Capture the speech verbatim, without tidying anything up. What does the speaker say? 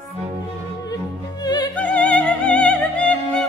(no speech)